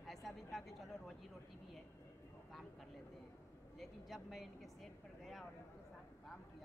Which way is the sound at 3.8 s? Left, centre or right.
Centre.